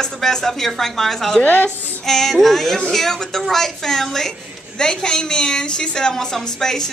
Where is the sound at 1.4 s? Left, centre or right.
Left.